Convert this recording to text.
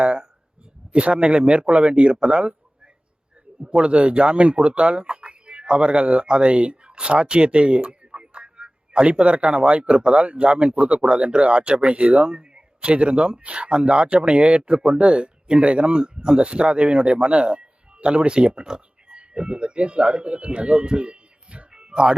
விசாரணைகளை மேற்கொள்ள வேண்டி இருப்பதால் இப்பொழுது ஜாமீன் கொடுத்தால் அவர்கள் அதை சாட்சியத்தை அளிப்பதற்கான வாய்ப்பு இருப்பதால் ஜாமீன் கொடுக்கக்கூடாது என்று ஆட்சேபனை செய்திருந்தோம். அந்த ஆட்சேபனை ஏற்றுக்கொண்டு இன்றைய தினம் அந்த சித்ராதேவியினுடைய மனு தள்ளுபடி செய்யப்பட்டது. இந்த கேஸ்ல அடுத்த கட்ட நகர்வுகள்?